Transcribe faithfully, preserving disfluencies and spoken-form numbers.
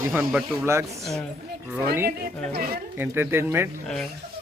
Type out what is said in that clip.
Jeevan Bhattu vlogs, Roni entertainment.